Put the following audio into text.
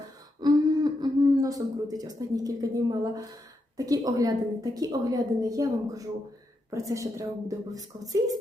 Носом крутить. Останні кілька днів мала такі оглядини, я вам кажу. Про це ще треба буде обов'язково. Це.